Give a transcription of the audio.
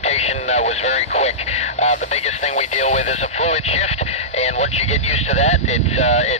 Was very quick. The biggest thing we deal with is a fluid shift, and once you get used to that, it's